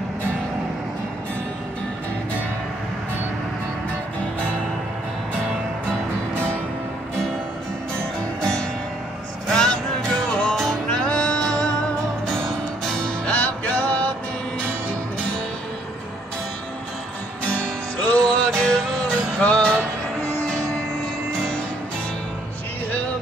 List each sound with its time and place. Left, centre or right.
8.4 s music: centre
13.3 s music: left
18.2 s music: centre